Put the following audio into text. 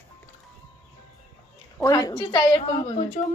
ওই খাচ্ছি তাই এরকম বোধ।